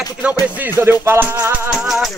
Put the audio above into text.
Que não precisa de eu falar.